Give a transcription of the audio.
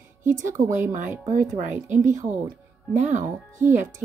He took away my birthright, and behold, now he hath